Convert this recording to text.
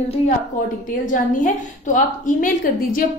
मिल रही है, आपको और डिटेल जाननी है तो आप ईमेल कर दीजिए।